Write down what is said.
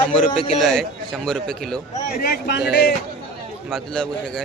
100 रुपये किलो आहे, 100 रुपये किलो. तर बाजूला बघू शकाल.